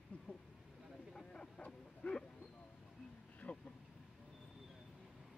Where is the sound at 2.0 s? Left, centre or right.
Left.